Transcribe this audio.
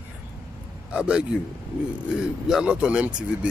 I beg you, we are not on MTV.